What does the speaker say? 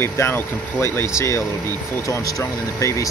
We've done will completely seal. It'll be 4 times stronger than the PVC.